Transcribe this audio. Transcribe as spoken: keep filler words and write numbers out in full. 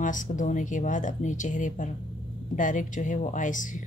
Mask धोने के बाद अपने चेहरे पर डायरेक्ट जो है वो आइस।